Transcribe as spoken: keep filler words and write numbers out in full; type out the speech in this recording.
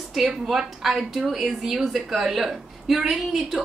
Tip, what I do is use a curler. You really need to